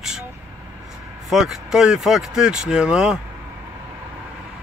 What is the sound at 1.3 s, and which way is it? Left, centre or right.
Speech, centre.